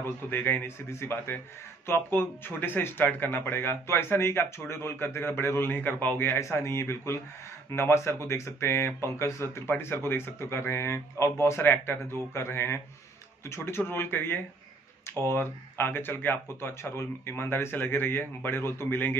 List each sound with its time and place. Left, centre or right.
0.3 s speech: left
6.4 s speech: left